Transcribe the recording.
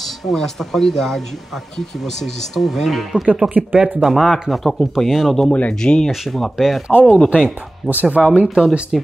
Com esta qualidade aqui que vocês estão vendo. Porque eu tô aqui perto da máquina, tô acompanhando, eu dou uma olhadinha, chego lá perto. Ao longo do tempo, você vai aumentando esse tempo.